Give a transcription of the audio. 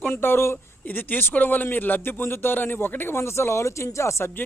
తీసుకుంటారు, ఇది తీసుకోవడం వల్ల మీరు లబ్ధి పొందుతారని ఒకటికి 100 సార్లు ఆలోచించి ఆ సబ్జెక్ట్.